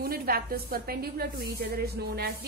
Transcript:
Unit vectors perpendicular to each other is known as the